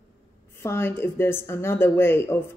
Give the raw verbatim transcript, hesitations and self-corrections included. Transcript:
find if there's another way of